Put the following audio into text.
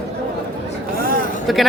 তো কেনা।